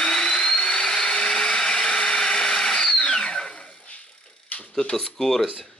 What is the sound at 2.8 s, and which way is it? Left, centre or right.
Drill, left.